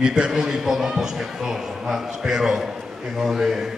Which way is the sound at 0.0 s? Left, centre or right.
Centre.